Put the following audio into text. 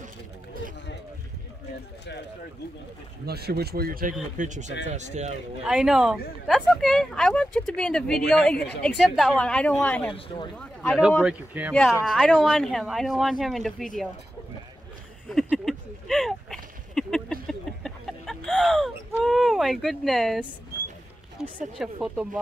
I'm not sure which way you're taking the picture, so I'm trying to stay out of the way. I know. That's okay. I want you to be in the video, except that one. I don't want him. Yeah, he'll break your camera. Yeah, I don't want him. I don't want him in the video. Oh my goodness. He's such a photo bomb.